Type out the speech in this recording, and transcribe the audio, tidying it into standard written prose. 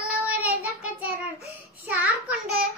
ഇതൊക്കെ ചേരണം. ഷാർക്കുണ്ട്.